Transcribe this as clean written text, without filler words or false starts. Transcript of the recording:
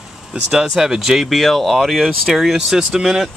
This does have a JBL audio stereo system in it.